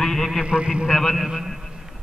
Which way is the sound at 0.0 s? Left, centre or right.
Centre.